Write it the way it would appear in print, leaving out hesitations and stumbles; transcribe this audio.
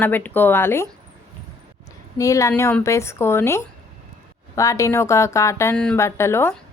నానబెట్టుకోవాలి. నీళ్ళన్నీ వంపేసుకొని వాటిని ఒక కాటన్ బట్టలో.